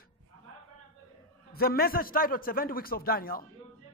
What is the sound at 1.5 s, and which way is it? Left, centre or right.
A man's voice, left.